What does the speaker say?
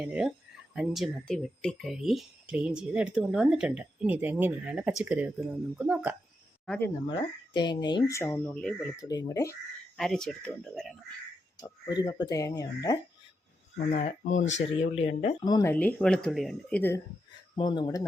ഞാനൊരു 5 മത്തി വെട്ടിക്കഴുകി ക്ലീൻ ചെയ്ത് എടുത്തുകൊണ്ട് വന്നിട്ടുണ്ട്. ഇനി ഇതെങ്ങനെയാണ് പച്ചക്കറി വെക്കുന്നത് നമുക്ക് നോക്കാം. ആദ്യം നമ്മൾ തേങ്ങയും ചുവന്നുള്ളിയും വെളുത്തുള്ളിയും കൂടെ അരച്ചെടുത്തുകൊണ്ട് വരണം. ഒരു കപ്പ് തേങ്ങയുണ്ട്, 3 ചെറിയ ഉള്ളിയുണ്ട്, 3 അല്ലി വെളുത്തുള്ളിയുണ്ട്. ഇത് മൂന്നും കൂടെ.